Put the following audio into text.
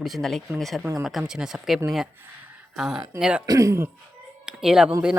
பிடிச்சிருந்தா லைக் பண்ணுங்கள், ஷேர் பண்ணுங்கள், மறக்காம சின்ன சப்ஸ்கிரைப் பண்ணுங்கள். நேராக இதில் அப்போ போய்.